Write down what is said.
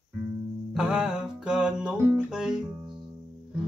I've got no place.